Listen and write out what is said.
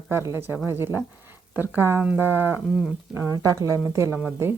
कारल्याच्या भाजीला. तर कांदा टाकला आहे मी तेलामध्ये.